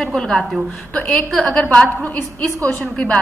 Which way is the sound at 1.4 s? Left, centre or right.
Centre.